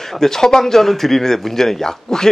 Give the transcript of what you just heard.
근데 처방전은 드리는데 문제는 약국에.